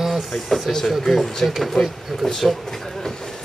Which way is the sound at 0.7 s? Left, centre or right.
Centre.